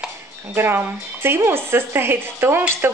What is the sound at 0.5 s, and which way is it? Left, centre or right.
Speech, right.